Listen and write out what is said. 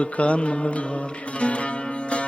Kan mı var?